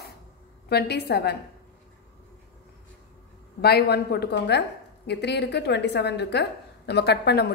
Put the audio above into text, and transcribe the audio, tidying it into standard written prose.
27 by 1 போட்டுக்கோங்க. இங்கே 3 இருக்குது, 27 இருக்குது, நம்ம கட் பண்ண முடியும்.